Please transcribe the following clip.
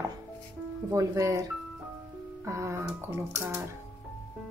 Volver a colocar.